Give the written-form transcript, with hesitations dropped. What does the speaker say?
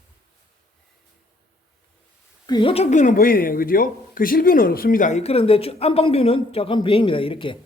그 요쪽 view는 보이네요. 그죠? 그 실view는 없습니다. 그런데 안방 view는 조금 보입니다. 이렇게.